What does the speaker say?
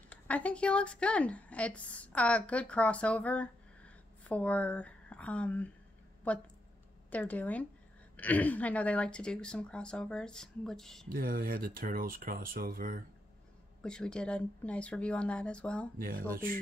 I think he looks good. It's a good crossover for what they're doing. I know they like to do some crossovers, which... Yeah, they had the Turtles crossover. Which we did a nice review on that as well. Yeah,